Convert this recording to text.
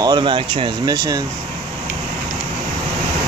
Automatic transmissions.